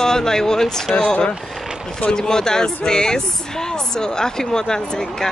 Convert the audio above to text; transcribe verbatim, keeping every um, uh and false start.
All I want for for the Mother's Day. So happy Mother's Day, guys.